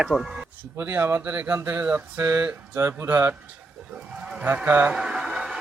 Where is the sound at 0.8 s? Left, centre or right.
Right.